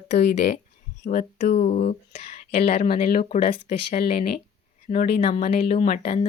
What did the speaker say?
ಇದೆ. ಇವತ್ತು ಎಲ್ಲರ ಮನೆಯಲ್ಲೂ ಕೂಡ ಸ್ಪೆಷಲ್ಲೇನೆ. ನೋಡಿ, ನಮ್ಮ ಮನೆಯಲ್ಲೂ ಮಟನ್.